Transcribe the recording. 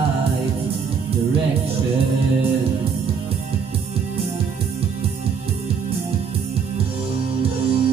Direction.